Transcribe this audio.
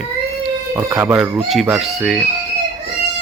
ওর খাবারের রুচি বাড়ছে।